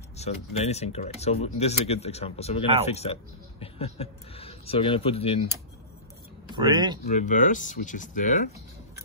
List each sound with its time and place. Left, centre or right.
0.2 s speech: left
6.5 s speech: centre
7.1 s speech: left